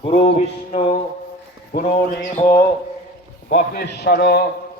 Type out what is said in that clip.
Guru Vishnu গুরুরেব Maheshwar.